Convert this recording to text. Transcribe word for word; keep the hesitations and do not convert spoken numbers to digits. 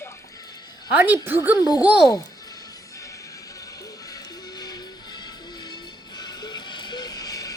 아니, 브금 뭐고?